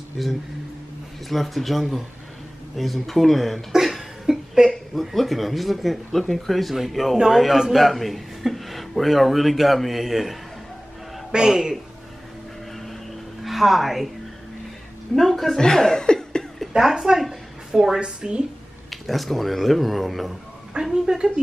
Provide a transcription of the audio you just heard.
He's left the jungle. He's in Pooland. Look at him. He's looking crazy. Like, yo, no, where y'all got me? Where y'all really got me in here? Babe. Hi. No, cause look, that's like foresty. That's going in the living room though. I mean, that could be.